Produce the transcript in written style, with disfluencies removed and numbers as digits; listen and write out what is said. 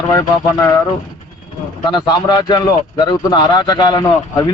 సర్వాయి పాపన్న గారు తన సామ్రాజ్యంలో జరుగుతున్న అరాచకాలను